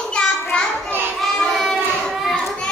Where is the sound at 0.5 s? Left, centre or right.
Centre.